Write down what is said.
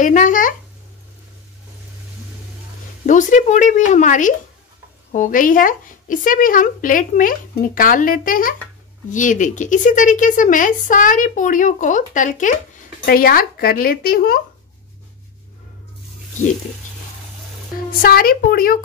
लेना है। दूसरी पूड़ी भी हमारी हो गई है, इसे भी हम प्लेट में निकाल लेते हैं। ये देखिए, इसी तरीके से मैं सारी पूड़ियों को तल के तैयार कर लेती हूँ। ये देखिए, सारी पूड़ियों।